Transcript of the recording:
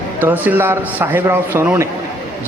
Tehsildar Sahebrao Sonawane.